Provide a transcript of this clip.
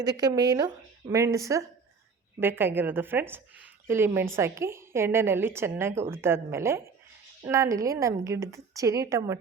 ಇದಕ್ಕೆ ಮೇನು ಮೆಣಸು ಬೇಕಾಗಿರೋದು ಫ್ರೆಂಡ್ಸ್. ಇಲ್ಲಿ ಮೆಣಸು ಹಾಕಿ ಎಣ್ಣೆಯಲ್ಲಿ ಚೆನ್ನಾಗಿ ಹುರಿದಾದ್ಮೇಲೆ ನಾನಿಲ್ಲಿ ನಮ್ಮ ಗಿಡದ ಚೆರಿ ಟೊಮೊಟೊ.